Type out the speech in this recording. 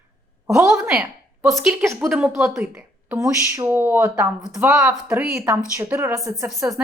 Головне, по скільки ж будемо платити? Тому що там в два, в три, там в чотири рази це все,